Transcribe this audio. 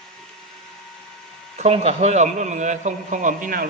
Không cả hơi ấm luôn mọi người, không ấm tí nào.